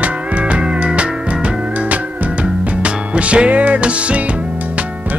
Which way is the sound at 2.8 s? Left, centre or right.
Right.